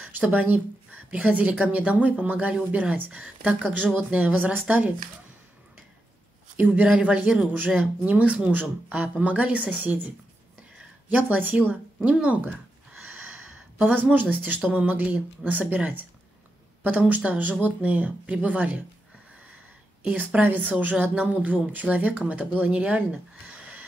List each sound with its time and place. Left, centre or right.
0.0 s speech: right
6.5 s speech: right
6.9 s speech: centre
13.0 s a sound: right
14.3 s speech: right
20.0 s speech: centre